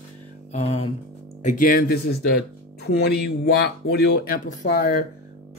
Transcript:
Again, this is the 20 watt audio amplifier.